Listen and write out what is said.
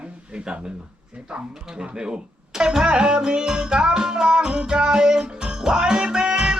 เองต่ำมันมา เสียงต่ำไม่ค่อยมา ไม่อุ้ม แพ้มีกำลังใจ ไว้เป็น